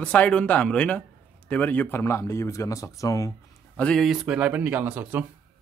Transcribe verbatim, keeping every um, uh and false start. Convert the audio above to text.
Side हो नि त हाम्रो, होइन? त्यही भएर यो फर्मुला हामीले युज गर्न सक्छौँ। अझै यो स्क्वायरलाई पनि निकाल्न सक्छौँ।